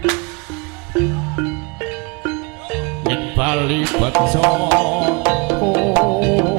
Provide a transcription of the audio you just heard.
Yen bali bejo.